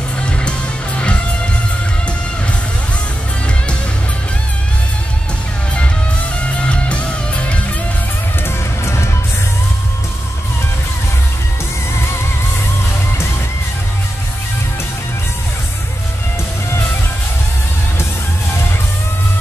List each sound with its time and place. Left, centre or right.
0.2 s music: centre
6.6 s music: centre
8.5 s music: left